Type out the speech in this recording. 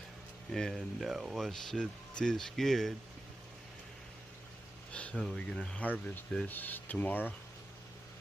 And was it is good. So we're gonna harvest this tomorrow.